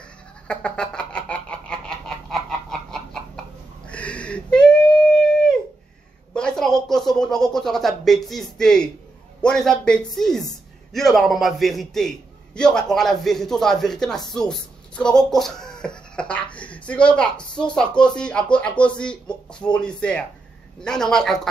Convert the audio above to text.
Bakisa bakokosa bongo, bakokosa kati ya bêtise te. Wana eza bêtise. Yo lobaka mama vérité, yo oka la vérité, ozala vérité na source. Sikoyo bakokosa, sikoyo yoka source akosi, akosi fournisseur nani yango.